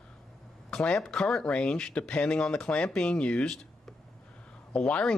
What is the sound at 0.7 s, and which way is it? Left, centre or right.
Speech, centre.